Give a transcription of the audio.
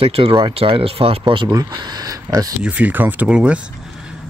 Stick to the right side as far as possible, as you feel comfortable with.